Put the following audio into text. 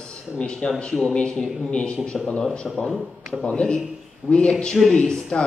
Z mięśniami, siłą mięśni przepony. We actually start.